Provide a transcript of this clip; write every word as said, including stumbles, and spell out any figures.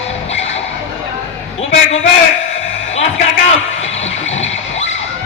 Kopi, kopi. Kelas kakap.